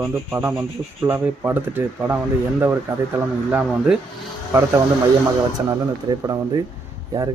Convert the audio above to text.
வந்து படம் வந்து ஃபுல்லாகவே படுத்துட்டு படம் வந்து எந்த ஒரு கதைத்தளமும் இல்லாமல் வந்து படத்தை வந்து மையமாக வச்சனால இந்த திரைப்படம் வந்து யாருக்கு.